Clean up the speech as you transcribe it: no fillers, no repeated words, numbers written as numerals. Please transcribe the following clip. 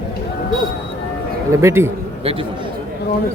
তাহলে বেটি। বেটি।